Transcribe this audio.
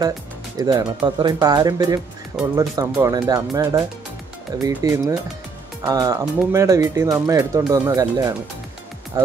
ഇതാണ്. അപ്പോൾ അത്രയും പാരമ്പര്യം ഉള്ളൊരു സംഭവമാണ്. എന്റെ അമ്മയുടെ വീട്ടിൽ നിന്ന്, അമ്മൂമ്മയുടെ വീട്ടിൽ നിന്ന് അമ്മ എടുത്തുകൊണ്ട് വന്ന കല്ലാണ്.